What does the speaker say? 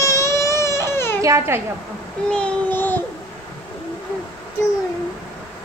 क्या चाहिए आपको?